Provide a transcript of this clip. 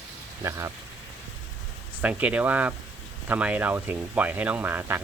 นะครับ สังเกตได้ว่าทำไมเราถึงปล่อยให้น้องหมาตาก